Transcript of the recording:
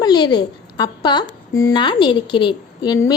இரு, அப்பா நான் இருக்கிறேன். என்.